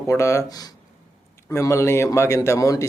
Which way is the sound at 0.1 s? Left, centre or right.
Left.